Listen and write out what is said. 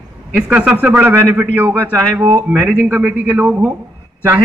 इसका सबसे बड़ा बेनिफिट ये होगा, चाहे वो मैनेजिंग कमेटी के लोग हों, चाहे।